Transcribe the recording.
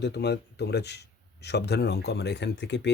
তোমরা সব ধরনের অঙ্ক আমরা এখান থেকে পেয়ে।